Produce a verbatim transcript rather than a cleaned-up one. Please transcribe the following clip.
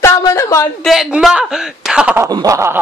Tama naman, deadma! Tama!